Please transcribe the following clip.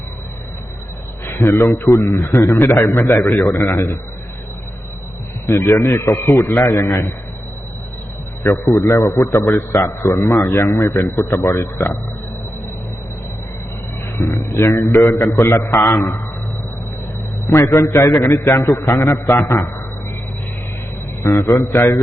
ลงทุน ไม่ได้ประโยชน์อะไร นี่เดี๋ยวนี้ก็พูดแล้วยังไง ก็พูดแล้วว่าพุทธบริษัทส่วนมากยังไม่เป็นพุทธบริษัท ยังเดินกันคนละทาง ไม่สนใจเรื่องอนิจจังทุกขังอนัตตา สนใจ